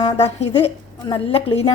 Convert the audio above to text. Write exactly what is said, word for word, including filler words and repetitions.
ഇത് നല്ല ക്ലീൻ.